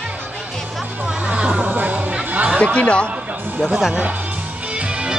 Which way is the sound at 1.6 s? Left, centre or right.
Right.